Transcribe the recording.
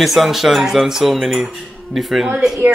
Sanctions and so many different.